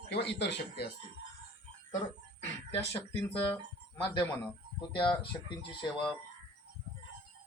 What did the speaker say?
किंवा इतर शक्ती असतील, तर त्या शक्तींच्या माध्यमानं तो त्या शक्तींची सेवा.